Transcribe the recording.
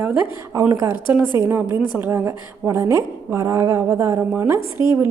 அவனுக்கு அர்ச்சனை செய்யணும் அப்படின்னு சொல்கிறாங்க. உடனே வராக அவதாரமான ஸ்ரீ.